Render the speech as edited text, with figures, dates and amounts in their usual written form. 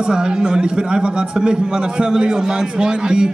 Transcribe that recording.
Halten und ich bin einfach gerade für mich mit meiner Family und meinen Freunden, die